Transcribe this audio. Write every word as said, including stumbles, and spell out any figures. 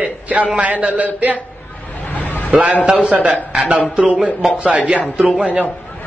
ឆ្អឹងម៉ែនៅលើផ្ទះ ឡើងទៅសិតតែអាដើមទ្រូងឯង បុកសអាយ៉ាទ្រូងហ្នឹងញោម។